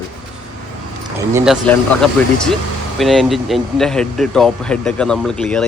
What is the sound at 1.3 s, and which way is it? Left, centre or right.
Speech, centre.